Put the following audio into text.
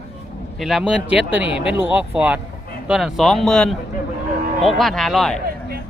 นี่ละ17,000ตัวนี้เป็นลูกออกฟอร์ด ตัวนั้น26,500